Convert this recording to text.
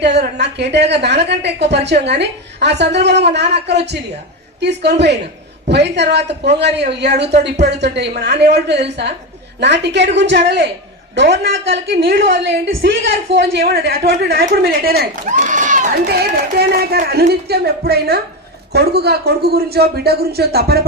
నాకు కేటీఆర్ గారు నాన్నకంటే ఎక్కువ పరిచయం, కానీ ఆ సందర్భంలో మా నాన్న అక్కలు వచ్చింది, తీసుకొని పోయిన తర్వాత పోగానే అడుగుతాడు ఇప్పుడు అడుగుతుంటే మా నాన్న ఏమంటుందో తెలుసా, నా టికెట్ గురించి అడలే, డోర్నాకల్కి నీళ్లు వదిలేయండి, సి గారికి ఫోన్ చేయమని. అటువంటి నాయకుడు మీరు రెడ్డి నాయక్. అంటే రెడ్డి నాయక్ గారు అనునిత్యం ఎప్పుడైనా కొడుకు గురించో బిడ్డ గురించో తపన.